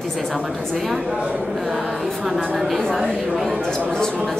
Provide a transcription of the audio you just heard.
Dia izay zavatra izay efa anananay zany hoe disposition.